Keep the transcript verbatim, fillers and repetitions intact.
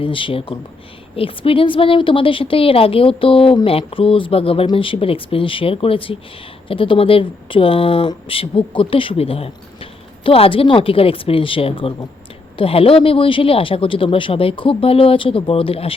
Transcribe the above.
Share করব। Experience মানে আমি তোমাদের সাথে এর আগেও তো ম্যাক্রোজ বা গভর্নমেন্ট শিপের এক্সপিরিয়েন্স শেয়ার করেছি, যাতে তোমাদের বুক করতে সুবিধা হয়। তো আজকে নটিকার এক্সপিরিয়েন্স শেয়ার করব। তো হ্যালো, আমি বৈশালী, আশা করছি তোমরা সবাই খুব ভালো আছো। তো বড়দের।